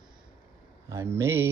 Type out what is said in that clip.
I may